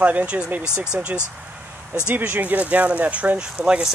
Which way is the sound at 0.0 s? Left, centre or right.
Right.